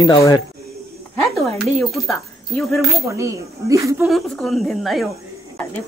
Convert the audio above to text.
नींद आवे है। है तो हैंडी यो कुत्ता, यो फिर वो कोनी रिस्पॉन्स कोन देंदा यो। देखो।